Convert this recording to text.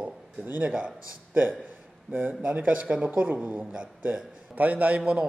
稲が吸って、で何かしか残る部分があって、足りないもの。